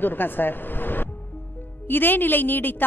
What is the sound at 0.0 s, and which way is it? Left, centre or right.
A woman's voice, left.